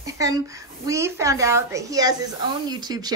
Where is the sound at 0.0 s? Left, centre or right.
Centre.